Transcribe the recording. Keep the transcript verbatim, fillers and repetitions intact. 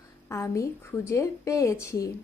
আমি খুঁজে পেয়েছি।